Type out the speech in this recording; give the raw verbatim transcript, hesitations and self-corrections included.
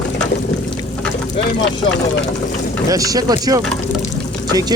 Ey maşallah be. Yaşa koçum. Çek çek.